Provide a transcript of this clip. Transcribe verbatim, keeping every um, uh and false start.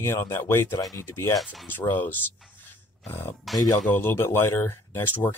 In on that weight that I need to be at for these rows. Uh, maybe I'll go a little bit lighter next workout.